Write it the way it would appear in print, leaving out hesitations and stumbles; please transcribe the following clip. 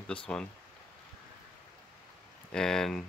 This one. And